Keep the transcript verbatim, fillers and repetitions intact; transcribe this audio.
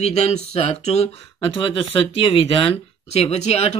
વિધાન સાચું અથવા તો સત્ય વિધાન છે. પછી આઠ.